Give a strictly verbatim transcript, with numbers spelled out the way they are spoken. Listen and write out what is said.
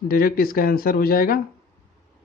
Direct इसका answer हो जाएगा।